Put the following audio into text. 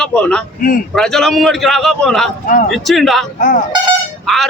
పోనా? ప్రజల ముంగడికి రాకపోనా? ఇచ్చిండా? 6.